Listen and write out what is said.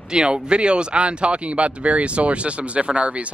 videos on talking about the various solar systems different RVs